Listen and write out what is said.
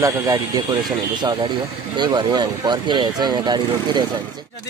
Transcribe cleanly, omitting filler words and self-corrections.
गाडी डेकोरेसन हुँदैछ अगाडि हो, त्यही भएर यहाँ हामी पर्खिरहेछ, यहाँ गाडी रोकिरहेछ हामी चाहिँ।